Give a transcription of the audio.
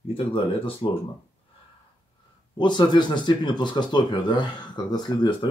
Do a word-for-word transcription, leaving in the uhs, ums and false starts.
И так далее. Это сложно. Вот, соответственно, степень плоскостопия, да, когда следы остаются.